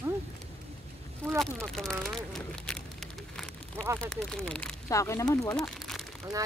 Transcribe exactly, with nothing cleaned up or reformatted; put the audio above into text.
Hmm? Wala akong mapangangay. Baka sa susunod. Sa akin naman wala.